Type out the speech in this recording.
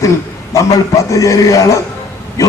നമ്മൾ പങ്കുചേരുകയാണ്.